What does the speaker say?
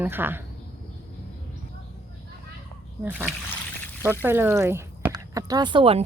ค่ะ นะคะ ลดไปเลย อัตราส่วน